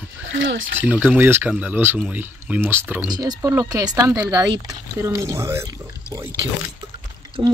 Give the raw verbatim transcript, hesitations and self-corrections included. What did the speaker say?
No, es... Sino que es muy escandaloso, muy, muy mostrón. Sí, es por lo que es tan delgadito, pero miren. Vamos a verlo. Ay, qué bonito.